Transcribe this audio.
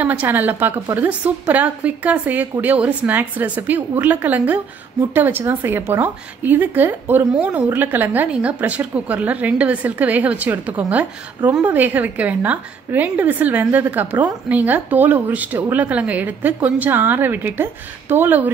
நம்ம சேனலில் பார்க்க போகிறது சூப்பராக குவிக்காக செய்யக்கூடிய ஒரு ஸ்நாக்ஸ் ரெசிபி. உருளைக்கிழங்கு முட்டை வச்சு தான் செய்ய போகிறோம். இதுக்கு ஒரு 3 உருளைக்கிழங்கை நீங்கள் ப்ரெஷர் குக்கரில் 2 விசிலுக்கு வேக வச்சு எடுத்துக்கோங்க. ரொம்ப வேக வைக்க வேண்டாம். 2 விசில் வெந்ததுக்கப்புறம் நீங்கள் தோலை உரிச்சிட்டு உருளைக்கிழங்கை எடுத்து கொஞ்சம் ஆற விட்டுட்டு தோலை